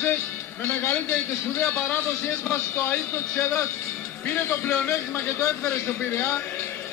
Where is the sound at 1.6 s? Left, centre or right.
Left.